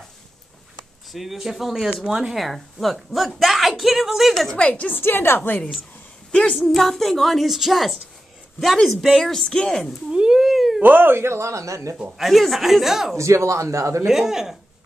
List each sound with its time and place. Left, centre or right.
1.1 s speech: centre
2.3 s a woman's voice: centre
4.3 s speech: centre
4.6 s a woman's voice: left
4.9 s a woman's voice: left
6.3 s a sound: left
6.6 s a woman's voice: centre
9.2 s speech: centre
10.1 s a sound: centre
10.8 s speech: right
12.2 s a woman's voice: centre
13.2 s speech: right
14.0 s speech: centre